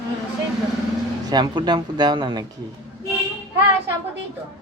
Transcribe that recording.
সেই তো। শ্যাম্পু ট্যাম্পু দাও না নাকি? হ্যাঁ, শ্যাম্পু দিই তো।